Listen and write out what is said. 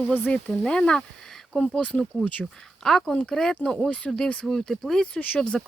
Возити не на компостну кучу, а конкретно ось сюди в свою теплицю, щоб